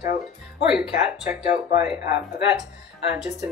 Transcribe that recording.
Out, or your cat checked out by a vet, just to